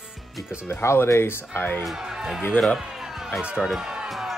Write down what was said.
Because of the holidays, I give it up. I started.